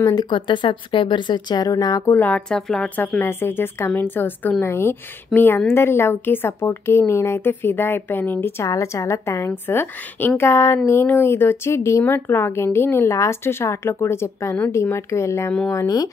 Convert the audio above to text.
మంది కొత్త సబ్స్క్రైబర్స్ వచ్చారు. నాకు lots of messages, comments వస్తున్నాయి. మీ అందరి లవ్కి, సపోర్ట్కి నేనైతే ఫిదా అయిపోయానండి. చాలా చాలా thanks. ఇంకా నేను ఇది వచ్చి డీమార్ట్ వ్లాగ్ అండి. నేను లాస్ట్ షార్ట్లో కూడా చెప్పాను డీమార్ట్కి వెళ్ళాము అని.